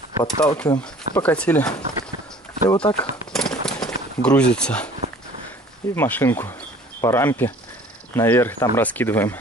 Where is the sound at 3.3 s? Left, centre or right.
Centre.